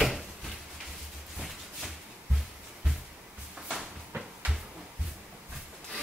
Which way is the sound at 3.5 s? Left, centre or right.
Centre.